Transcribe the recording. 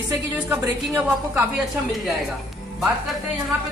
जिससे कि जो इसका ब्रेकिंग है वो आपको काफी अच्छा मिल जाएगा। बात करते हैं यहाँ पे।